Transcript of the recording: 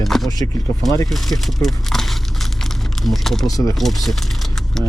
Ось ще кілька фонариків таких купив, тому що попросили хлопці.